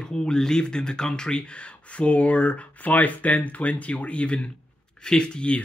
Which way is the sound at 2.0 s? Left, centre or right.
Left.